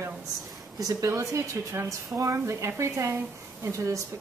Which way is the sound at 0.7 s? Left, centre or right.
Right.